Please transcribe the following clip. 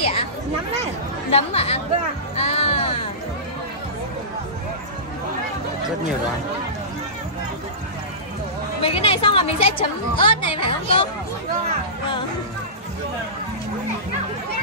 Ạ? Nấm này. Nấm ạ? Vâng ạ. À. Rất nhiều đồ ăn. Mấy cái này xong là mình sẽ chấm ớt này phải không cô? Vâng ạ. Vâng.